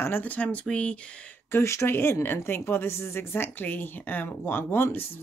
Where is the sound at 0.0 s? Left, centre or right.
Left.